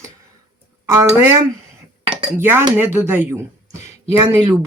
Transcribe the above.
Але я не додаю. Я не люблю.